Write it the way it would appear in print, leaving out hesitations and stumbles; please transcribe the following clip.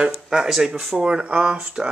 That is a before and after.